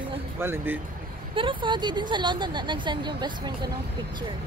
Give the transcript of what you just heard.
Well, hindi. Pero foggy din sa London. Nag-send yung best friend ko ng picture.